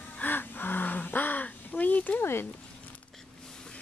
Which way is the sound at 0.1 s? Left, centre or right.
Left.